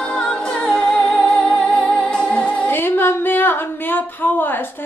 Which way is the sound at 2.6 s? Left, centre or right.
Left.